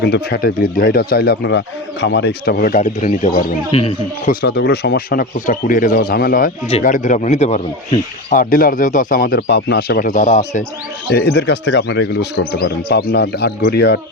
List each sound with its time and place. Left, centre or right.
0.0 s speech: left
4.4 s speech: left